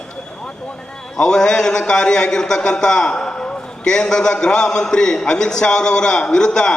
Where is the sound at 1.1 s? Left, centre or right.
Centre.